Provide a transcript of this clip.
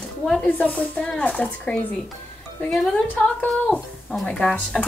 What is up with that? That's crazy. We got another taco. Oh my gosh. Okay.